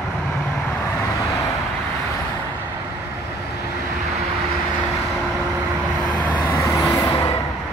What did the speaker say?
(no speech)